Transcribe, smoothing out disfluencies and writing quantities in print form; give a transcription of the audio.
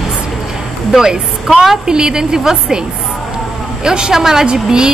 2. Qual é o apelido entre vocês? Eu chamo ela de Bi.